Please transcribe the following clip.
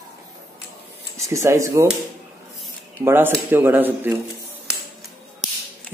इसकी साइज को बढ़ा सकते हो, घटा सकते हो।